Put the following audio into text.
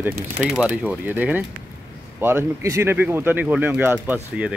देखें सही बारिश हो रही है, देख रहे हैं बारिश में किसी ने भी कबूतर नहीं खोले होंगे आसपास। ये।